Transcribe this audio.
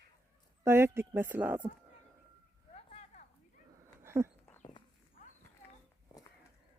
Dayak dikmesi lazım.